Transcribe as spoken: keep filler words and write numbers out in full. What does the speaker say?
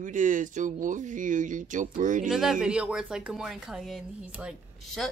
Cutest. I love you. You're so pretty. You know that video where it's like, good morning, Kanye, and he's like, shut.